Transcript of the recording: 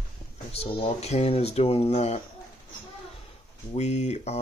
Okay, so while Kane is doing that, we